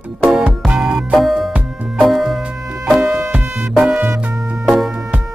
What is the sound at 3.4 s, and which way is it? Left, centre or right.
Music, right.